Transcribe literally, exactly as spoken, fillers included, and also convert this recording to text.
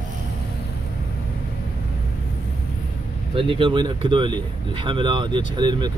فاللي كنبغي ناكدوا عليه الحملة ديال تحرير الملك.